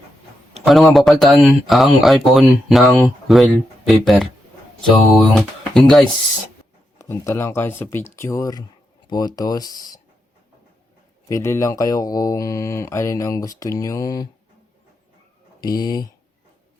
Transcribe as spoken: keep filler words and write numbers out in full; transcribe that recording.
Paano nga ba palitan ang iPhone ng wallpaper? So, yun guys. Punta lang kayo sa picture, photos. Pili lang kayo kung alin ang gusto nyo i.